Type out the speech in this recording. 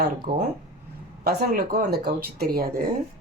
இருக்கும். பசங்களுக்கும் அந்த கவுச்சி தெரியாது.